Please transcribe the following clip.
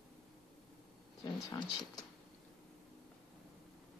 Jen Township.